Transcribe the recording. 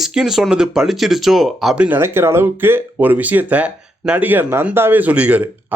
மிஸ்கின் சொன்னது பளிச்சிருச்சோ அப்படின்னு நினைக்கிற அளவுக்கு ஒரு விஷயத்த நடிகர் நந்தாவே சொல்லியிருக்காரு.